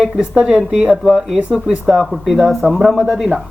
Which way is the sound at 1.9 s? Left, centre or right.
Centre.